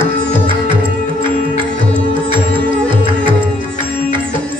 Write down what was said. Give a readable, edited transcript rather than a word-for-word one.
(no speech)